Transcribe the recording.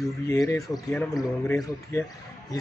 UVA rays होती है ना, वो लॉन्ग रेस होती है।